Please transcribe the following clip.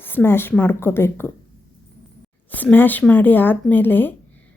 Smash ಮಾಡ್ಕೋಬೇಕು. Smash ಮಾಡಿ ಆದಮೇಲೆ.